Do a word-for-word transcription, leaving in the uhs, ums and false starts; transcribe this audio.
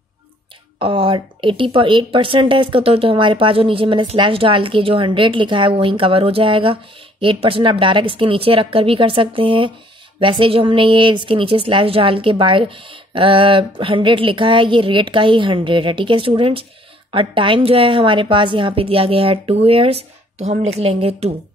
और eighty eight percent है इसका, तो, तो हमारे पास जो नीचे मैंने स्लैश डाल के जो हंड्रेड लिखा है वो वहीं कवर हो जाएगा। एट परसेंट आप डायरेक्ट इसके नीचे रख कर भी कर सकते हैं। वैसे जो हमने ये इसके नीचे स्लैश डाल के बाय हंड्रेड लिखा है, ये रेट का ही हंड्रेड है, ठीक है स्टूडेंट्स। और टाइम जो है हमारे पास यहाँ पे दिया गया है टू इयर्स, तो हम लिख लेंगे टू।